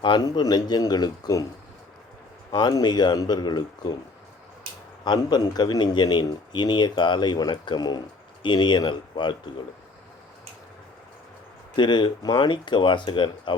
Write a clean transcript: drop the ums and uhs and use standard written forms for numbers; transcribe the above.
அன்பு நெஞ்சங்களுக்கும் ஆன்மீக அன்பர்களுக்கும் அன்பன் கவிநெஞ்சனின் இனிய காலை வணக்கமும் இனிய நல் வாழ்த்துகளும். திரு மாணிக்க வாசகர்.